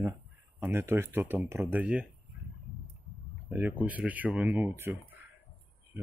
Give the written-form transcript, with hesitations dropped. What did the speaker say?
А не той, хто там продає якусь речовину цю.